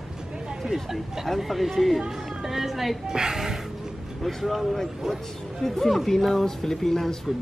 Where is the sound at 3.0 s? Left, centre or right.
Right.